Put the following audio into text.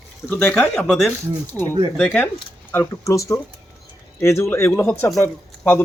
একটু দেখাই আপনাদের, দেখেন আর একটু ক্লোজ টু। এই যেগুলো, এগুলো হচ্ছে আপনার।